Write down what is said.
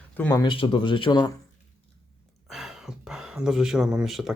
Tu mam jeszcze do wrzeciona. Do wrzeciona mam jeszcze